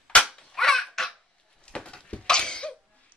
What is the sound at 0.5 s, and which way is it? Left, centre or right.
Babbling, centre.